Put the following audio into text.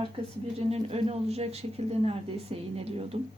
Arkası birinin önü olacak şekilde neredeyse iğneliyordum.